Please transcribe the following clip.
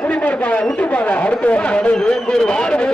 அடுத்த மாடு வேங்கூர்.